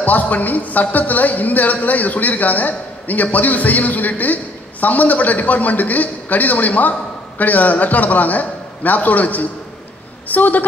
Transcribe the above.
Pass பண்ணி சட்டத்தில் இந்த இடத்துல இதை சொல்லியிருக்காங்க, நீங்கள் பதிவு செய்யணும்னு சொல்லிட்டு சம்பந்தப்பட்ட டிபார்ட்மெண்ட்டுக்கு கடிதம் மூலியமா லெட்டர் அனுப்புகிறாங்க மேப்ஸோட வச்சு. So the